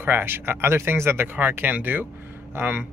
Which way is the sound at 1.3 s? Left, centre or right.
Right.